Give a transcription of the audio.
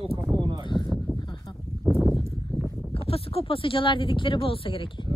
O kafa ona ait. Kafası kopasıcalar dedikleri bu olsa gerek.